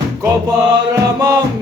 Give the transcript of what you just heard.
Koparamam.